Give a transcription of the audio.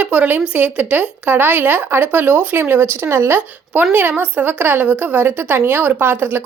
பொருளையும் சேர்த்துட்டு கடாயில் அடுப்பை லோ ஃப்ளேமில் வச்சுட்டு நல்லா பொன்னிறமாக சிவக்கிற அளவுக்கு வறுத்து தனியாக ஒரு பாத்திரத்தில்.